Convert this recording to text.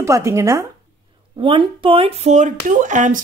பார்த்தீங்கன்னா 1.42 ஆம்ஸ்.